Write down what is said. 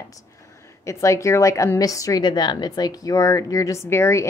It's like you're like a mystery to them. It's like you're just very